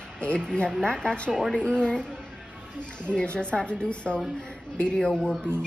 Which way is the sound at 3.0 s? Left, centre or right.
Left.